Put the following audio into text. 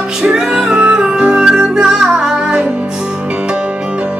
You tonight.